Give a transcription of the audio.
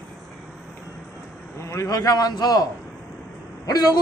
ମଣିଷ ଖିଆ ମାଂସ, ମଣିଷକୁ।